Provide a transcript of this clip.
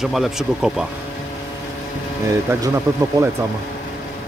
Że ma lepszego kopa. Także na pewno polecam.